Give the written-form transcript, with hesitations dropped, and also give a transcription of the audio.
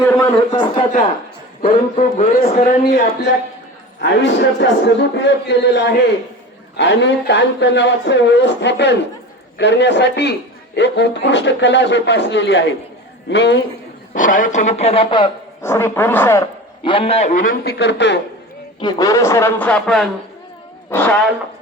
निर्माण होत असतात, परंतु गोरे सरांनी आपल्या आयुष्याचा सदुपयोग केलेला आहे आणि ताणतणावाचं व्यवस्थापन करण्यासाठी एक उत्कृष्ट कला जोपासलेली आहे. मी शाळेचे मुख्याध्यापक श्री पुरी सर यांना विनंती करतो की गोरे सरांचा आपण शाल.